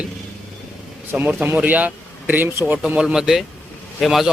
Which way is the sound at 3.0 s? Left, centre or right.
Centre.